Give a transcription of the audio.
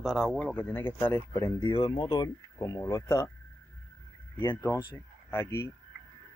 Botar agua, lo que tiene que estar es prendido el motor, como lo está. Y entonces aquí.